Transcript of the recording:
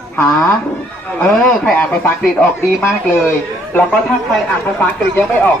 หา เออ ใครอ่านภาษาอังกฤษออกดีมากเลย แล้วก็ถ้าใครอ่านภาษาอังกฤษยังไม่ออก